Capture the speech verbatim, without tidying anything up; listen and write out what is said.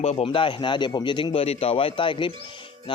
เบอร์ผมได้นะ เดี๋ยวผมจะทิ้งเบอร์ติดต่อไว้ใต้คลิป